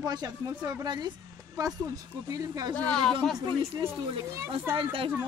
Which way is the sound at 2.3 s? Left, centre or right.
Right.